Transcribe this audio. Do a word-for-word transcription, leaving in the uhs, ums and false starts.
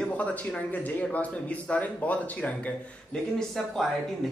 ये बहुत अच्छी रैंक है। जेईई एडवांस में बीस हज़ार एक बहुत अच्छी रैंक है, लेकिन इससे आपको आई I T नहीं।